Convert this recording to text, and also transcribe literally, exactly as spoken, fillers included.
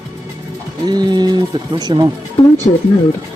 І підключимо. Bluetooth mode.